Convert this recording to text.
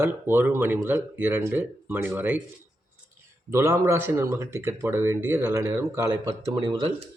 1 மணி முதல் 2 மணி வரை. துலாம் ராசி நண்பர்கள் டிக்கெட் போட வேண்டிய நல்ல நேரம் காலை 10 மணி முதல்.